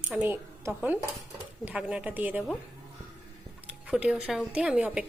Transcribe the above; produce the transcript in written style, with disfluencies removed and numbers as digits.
আমি তখন ঢাকনাটা দিয়ে দেব। ফুটে ওঠা অবধি আমি অপেক্ষা।